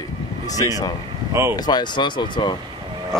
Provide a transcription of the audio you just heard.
He's 6 something. Oh. That's why his son's so tall.